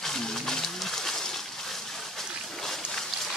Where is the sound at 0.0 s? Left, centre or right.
Centre.